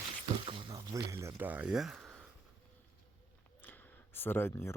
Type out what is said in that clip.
Так вона виглядає. Середній.